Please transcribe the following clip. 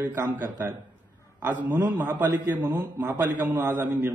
काम करतायत. आज म्हणून महापालिका म्हणून आज आम्ही निर्णय.